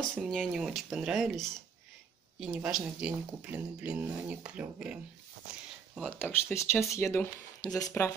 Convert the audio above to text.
Мне они очень понравились. И неважно, где они куплены, блин, но они клевые. Вот, так что сейчас еду за справкой.